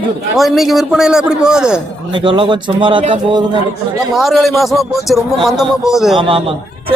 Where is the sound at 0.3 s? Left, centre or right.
Centre.